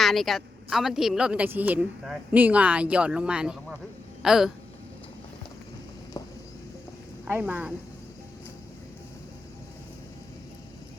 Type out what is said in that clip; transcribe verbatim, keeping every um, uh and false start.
นี่ก็เอามันถิ่มรถมันจังสิเห็น ใช่ นี่งาหย่อนลงมานี่ ลงมาพี่ เออ ไอ้มานะ